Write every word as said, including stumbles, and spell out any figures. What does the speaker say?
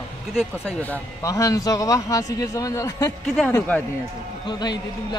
कितने को सही बता। पाँच सौ का हंसी के समझ रहा है। कितने हाथों का दिए ऐसे? वो नहीं थे।